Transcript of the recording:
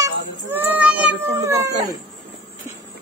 Full തുറക്കാണ്.